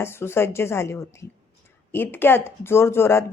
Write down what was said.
सुसज्ज झाली होती. इतक्यात जोरजोरात.